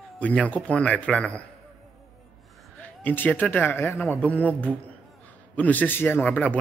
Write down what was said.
Onyankopɔn na ɛpra ne ho. Nti ɛtɔ da a, ɛyɛ a na waba mu abu. Wonu sɛ sia na wabrabɔ.